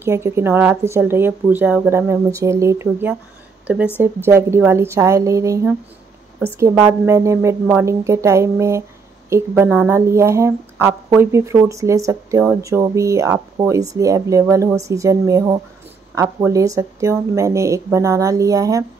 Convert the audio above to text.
किया क्योंकि नवरात्र चल रही है, पूजा वगैरह में मुझे लेट हो गया, तो मैं सिर्फ जैगरी वाली चाय ले रही हूँ। उसके बाद मैंने मिड मॉर्निंग के टाइम में एक बनाना लिया है। आप कोई भी फ्रूट्स ले सकते हो, जो भी आपको इसलिए अवेलेबल हो, सीजन में हो, आप वो ले सकते हो। मैंने एक बनाना लिया है।